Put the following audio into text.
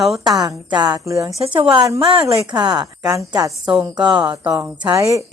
เขาต่างจากเหลืองชัชวาลมากเลยค่ะ การจัดทรงก็ต้องใช้